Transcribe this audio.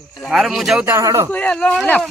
હારું, હું જાઉં તાર, હડો. અલ્યા.